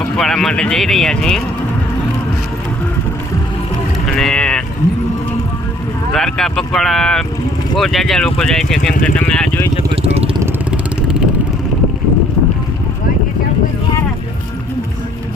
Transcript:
પગપાળા માટે જઈ રહ્યા છીએ અને દ્વારકા પગપાળા બહુ જાજા લોકો જાય છે, કેમ કે તમે આ જોઈ શકો છો.